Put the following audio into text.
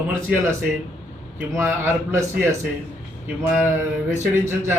Commercial असेल किंवा R+C असेल किंवा रेसिडेन्शियलच्या.